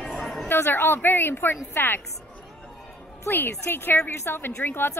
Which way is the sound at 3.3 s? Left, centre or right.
Left.